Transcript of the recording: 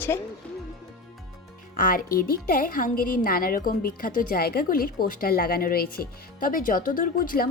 আর এদিকটায় হাঙ্গেরির নানা রকম বিখ্যাত জায়গাগুলির পোস্টার লাগানো রয়েছে। তবে যতদূর বুঝলাম,